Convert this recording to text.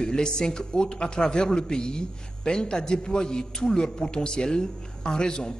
Les 5 autres à travers le pays peinent à déployer tout leur potentiel en raison